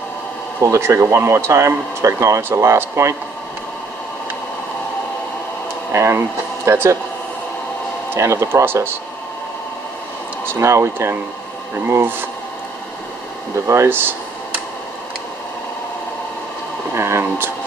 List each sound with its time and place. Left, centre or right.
0.6 s speech: right
5.9 s speech: right
8.1 s speech: right
10.4 s speech: right
13.7 s speech: right
16.9 s a sound: right